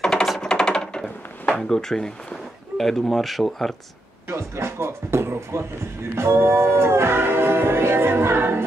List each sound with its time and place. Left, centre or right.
0.0 s music: centre
1.6 s speech: centre
4.3 s music: right